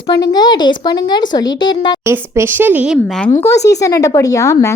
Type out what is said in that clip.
பண்ணுங்க டேஸ்ட் பண்ணுங்கன்னு சொல்லிட்டே இருந்தாங்க. Especially mango season படியாக.